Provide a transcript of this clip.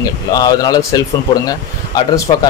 அதனால் செல்ஃப்னு போடுங்க. Address for.